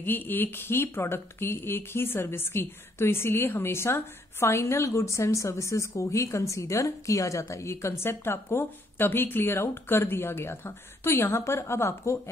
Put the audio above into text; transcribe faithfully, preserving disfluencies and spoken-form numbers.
एक ही प्रोडक्ट की, एक ही सर्विस की, तो इसीलिए हमेशा final goods and services को ही कंसीडर किया जाता है। ये कंसेप्ट आपको तभी क्लियर आउट कर दिया गया था। तो यहां पर अब आपको।